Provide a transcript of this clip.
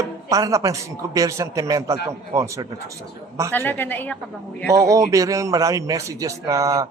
Parang napansin ko, very sentimental tong concert na ito sa'yo. Bakit? Talaga, naiyak ka ba, kuya? Oo, very maraming messages na.